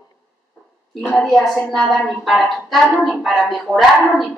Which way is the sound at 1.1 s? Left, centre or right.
Centre.